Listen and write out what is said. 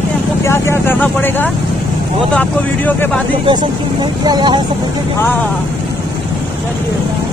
हमको क्या क्या करना पड़ेगा वो तो आपको वीडियो के बाद ही लोकेशन चेंज नहीं किया गया है, सब देखेंगे। हाँ चलिए।